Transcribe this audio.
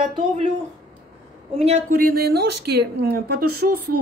Готовлю. У меня куриные ножки, потушу с луком.